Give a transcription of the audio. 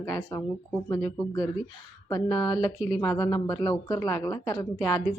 काय सांगू, खूप म्हणजे खूप गर्दी. पण लकीली माझा नंबर लवकर लागला, कारण ते आधीच.